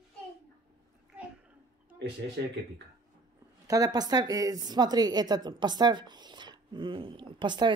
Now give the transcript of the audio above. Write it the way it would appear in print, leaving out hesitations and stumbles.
Ese es el que pica. Тогда поставь, смотри, этот, поставь.